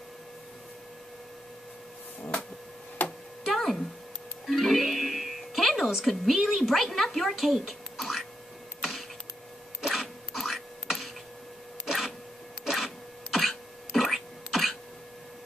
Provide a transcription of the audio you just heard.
Done. Candles could really brighten up your cake.